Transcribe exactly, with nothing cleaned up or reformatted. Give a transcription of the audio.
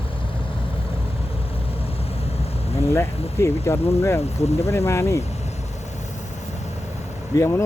นั่นแหละลูกพี่ไปจอดมุมเนี่ยฝุ่นจะไม่ได้มานี่ เบี่ยงมา